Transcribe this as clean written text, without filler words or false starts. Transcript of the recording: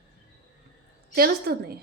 తెలుస్తుంది.